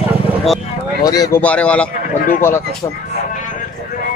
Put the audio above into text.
और ये गुब्बारे वाला बंदूक वाला सिस्टम।